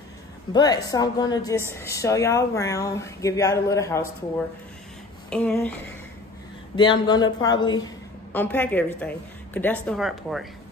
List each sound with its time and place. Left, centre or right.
0.5 s a woman's voice: centre
5.3 s a sound: centre
6.8 s a woman's voice: centre